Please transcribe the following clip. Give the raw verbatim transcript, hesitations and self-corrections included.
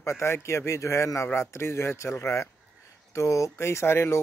पता है कि अभी जो है नवरात्रि जो है चल रहा है, तो कई सारे लोग।